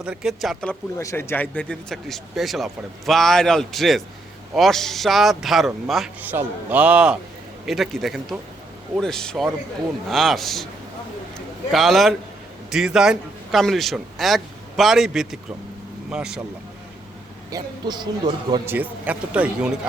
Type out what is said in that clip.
আপনাদেরকে চারতলা পূর্ণিমা শাড়ি জাহিদ ভাই দিয়ে দিচ্ছে একটি স্পেশাল অফারে ভাইরাল ড্রেস, অসাধারণ মাশাআল্লাহ। এটা কি দেখেন তো, ওরে সর্বনাশ, colour design combination একবারেই ব্যতিক্রম মাশাআল্লাহ। এত সুন্দর গর্জিয়াস, এতটা ইউনিক।